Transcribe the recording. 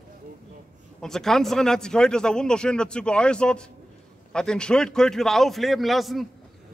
Unsere Kanzlerin hat sich heute sehr wunderschön dazu geäußert, hat den Schuldkult wieder aufleben lassen.